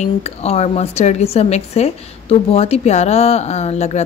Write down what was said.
Pink और mustard ये सब मिक्स है, तो बहुत ही प्यारा लग रहा।